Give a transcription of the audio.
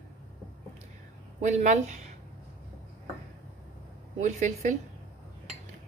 والملح والفلفل.